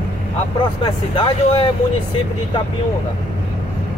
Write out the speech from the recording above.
A próxima é cidade ou é município de Itapiúna?